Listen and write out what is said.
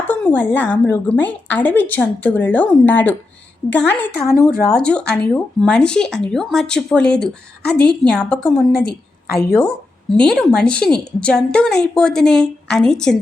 శాపము వల్ల మృగమై అడవి జంతువులలో ఉన్నాడు. గాని తాను రాజు అనియు మనిషి అనియు మర్చిపోలేదు. అది జ్ఞాపకమున్నది. అయ్యో, నేను మనిషిని జంతువునైపోతునే అని.